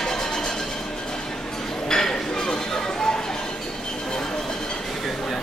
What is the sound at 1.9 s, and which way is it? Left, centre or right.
Clink, left.